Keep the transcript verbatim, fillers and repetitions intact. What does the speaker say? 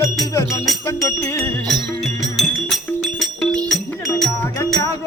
நித்தம் கொட்டி எனக்காக.